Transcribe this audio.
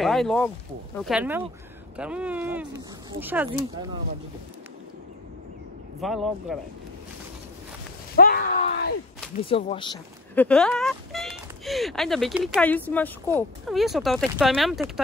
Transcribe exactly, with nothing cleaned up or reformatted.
Vai logo, pô. Eu quero meu... Quero um, um chazinho. Vai logo, galera. Ai! Vê se eu vou achar. Ainda bem que ele caiu e se machucou. Não ia soltar o Tectoy mesmo. O Tectoy.